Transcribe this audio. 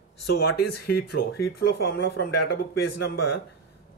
So what is heat flow? Heat flow formula from data book page number